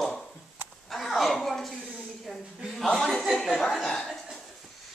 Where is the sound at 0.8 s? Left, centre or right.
Centre.